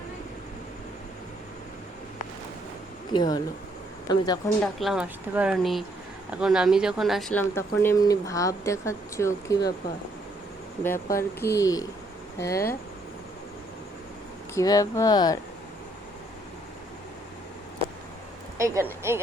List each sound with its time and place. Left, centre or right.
3.1 s speech: centre
4.6 s speech: centre
10.8 s speech: centre
14.5 s speech: centre
18.5 s speech: centre